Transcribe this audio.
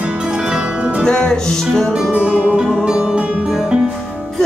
Desta longa.